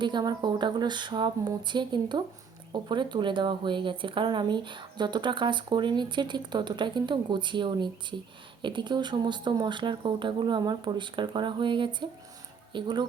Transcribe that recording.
এদিকে আমার কৌটাগুলো সব মুছে কিন্তু ওপরে তুলে দেওয়া হয়ে গেছে, কারণ আমি যতটা কাজ করে নিচ্ছি ঠিক ততটা কিন্তু গুছিয়েও নিচ্ছি। এদিকেও সমস্ত মশলার কৌটাগুলো আমার পরিষ্কার করা হয়ে গেছে। এগুলো।